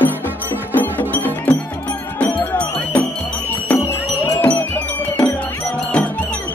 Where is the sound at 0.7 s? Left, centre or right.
Left.